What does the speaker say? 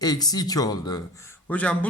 Eksi 2 oldu. Hocam bu